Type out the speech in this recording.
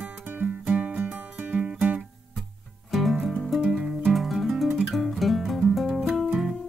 (no speech)